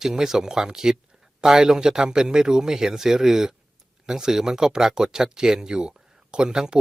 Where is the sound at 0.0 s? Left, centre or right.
Centre.